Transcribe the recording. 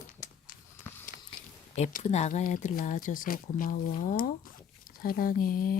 예쁜 아가야들 낳아줘서 고마워. 사랑해.